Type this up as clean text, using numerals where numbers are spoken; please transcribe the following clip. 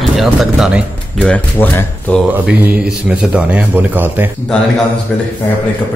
यहाँ तक दाने जो है वो हैं, तो अभी इसमें से दाने हैं वो निकालते हैं। दाने निकालने से पहले मैं अपने कपड़े।